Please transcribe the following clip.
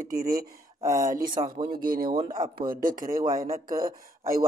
Retiré licence ba ñu génne woon ab décret, waaye nag ay.